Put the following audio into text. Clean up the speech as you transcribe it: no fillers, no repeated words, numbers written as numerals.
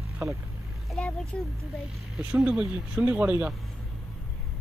خلک؟ دا په شونډو باندې. په شونډو به شونډې غوړوي دا.